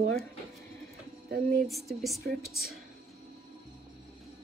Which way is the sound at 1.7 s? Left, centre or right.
Centre.